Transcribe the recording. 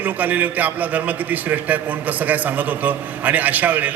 लोक आलेले होते, आपला धर्म किती श्रेष्ठ आहे, कोण कसं काय सांगत होतं. आणि अशा वेळेला.